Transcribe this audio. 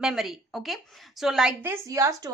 memory. Okay, so like this you are